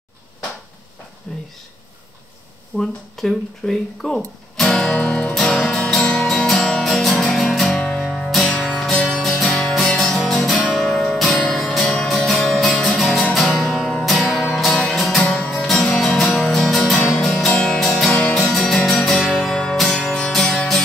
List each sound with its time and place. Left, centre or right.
1.3 s speech: centre
2.8 s speech: centre
4.6 s music: centre
7.7 s music: centre
8.0 s music: centre
8.9 s music: centre
9.2 s music: centre
15.1 s music: centre
15.5 s music: centre
17.5 s music: centre
17.7 s music: centre